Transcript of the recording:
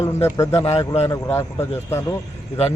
ఉండే పెద్ద నాయకులు ఆయనకు రాకుండా చేస్తారు. ఇది.